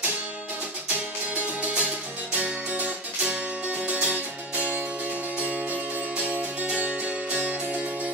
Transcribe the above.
(no speech)